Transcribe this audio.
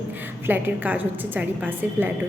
ফ্ল্যাটের কাজ হচ্ছে, চারিপাশে ফ্ল্যাট।